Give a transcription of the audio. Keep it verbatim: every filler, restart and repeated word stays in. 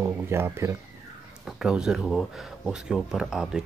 या फिर ट्राउज़र हो, उसके ऊपर आप देख।